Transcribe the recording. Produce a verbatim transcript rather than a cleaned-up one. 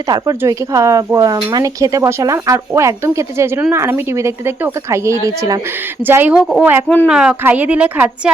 তারপর জয়কে খাওয়া মানে খেতে বসালাম, আর ও একদম খেতে চাইছিল না, আর আমি টিভি দেখতে দেখতে ওকে খাইয়েই দিচ্ছিলাম। যাই হোক, ও এখন খাইয়ে দিলে খাচ্ছে।